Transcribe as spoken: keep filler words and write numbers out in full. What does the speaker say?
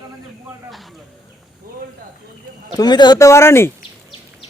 তুমি তো হতে পারোনি।